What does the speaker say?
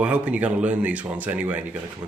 We're hoping you're going to learn these ones anyway, and you're going to come and